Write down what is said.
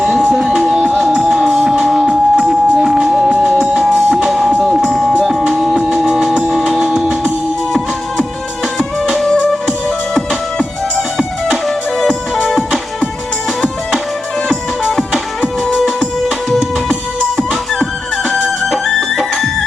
యేసయ్యా చిత్రమే, ఎంతో చిత్రమే.